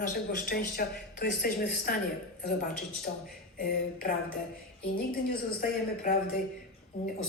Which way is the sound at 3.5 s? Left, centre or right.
Left.